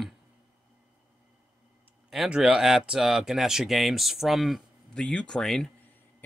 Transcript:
Andrea at Ganesha Games from the Ukraine.